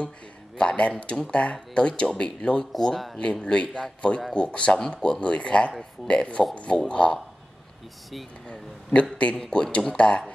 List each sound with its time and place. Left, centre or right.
0.6 s speech: left
2.6 s speech: centre
3.3 s speech: left
4.7 s speech: left
9.5 s speech: left